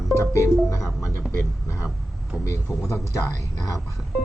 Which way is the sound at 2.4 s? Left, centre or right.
Left.